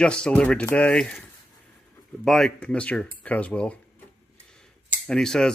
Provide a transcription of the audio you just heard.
Just delivered today by Mr. Cuswell. And he says